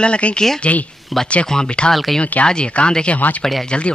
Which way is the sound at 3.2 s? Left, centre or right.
Left.